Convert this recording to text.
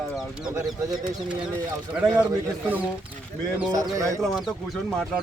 ఒక రిప్రజెంటేషన్ ఇవ్వండి అవసరం. మేడం గారు, మీకు ఇస్తున్నాము. మేము రైతులమంతా కూర్చొని మాట్లాడుతున్నాము.